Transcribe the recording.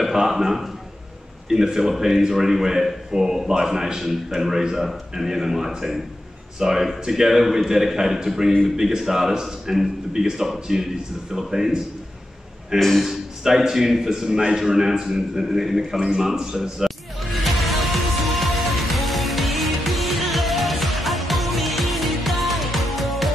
Partner in the Philippines or anywhere for Live Nation than Riza and the MMI team. So together we're dedicated to bringing the biggest artists and the biggest opportunities to the Philippines. And stay tuned for some major announcements in the coming months. As